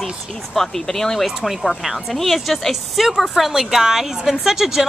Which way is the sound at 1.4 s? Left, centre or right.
Centre.